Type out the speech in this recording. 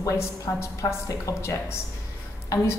Waste plastic objects. And these